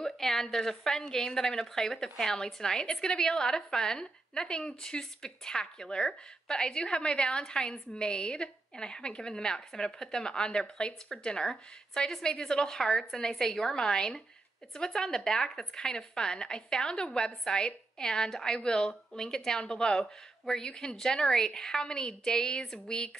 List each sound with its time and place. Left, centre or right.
0.0 s speech: centre